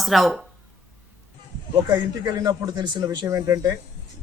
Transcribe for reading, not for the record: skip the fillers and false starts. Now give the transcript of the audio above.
రావు. ఒక ఇంటికి వెళ్ళినప్పుడు తెలిసిన విషయం ఏంటంటే,